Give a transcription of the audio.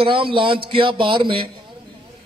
Programme launch किया बाहर में।